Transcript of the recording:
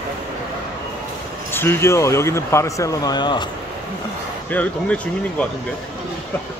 즐겨. 여기는 바르셀로나야. 그냥 여기 동네 주민인 것 같은데.